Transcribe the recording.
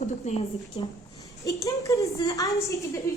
Okuduk ne yazık ki. İklim krizi aynı şekilde.